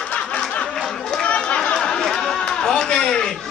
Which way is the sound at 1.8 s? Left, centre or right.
Centre.